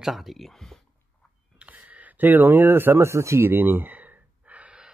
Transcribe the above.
炸底。这个东西是什么时期的呢？